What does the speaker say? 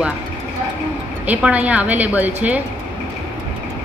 એ પણ અહીંયા અવેલેબલ છે.